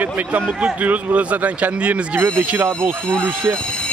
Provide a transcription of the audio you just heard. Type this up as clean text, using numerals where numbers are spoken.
Etmekten mutluluk duyuyoruz. Burası zaten kendi yeriniz gibi. Bekir abi olsun, Hulusi.